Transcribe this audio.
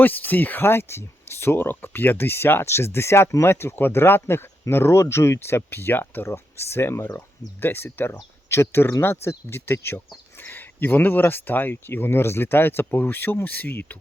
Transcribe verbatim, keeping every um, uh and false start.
Ось в цій хаті сорок, п'ятдесят, шістдесят метрів квадратних народжуються п'ятеро, семеро, десятеро, чотирнадцять діточок. І вони виростають, і вони розлітаються по всьому світу.